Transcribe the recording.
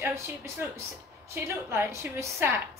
She looked like she was sat.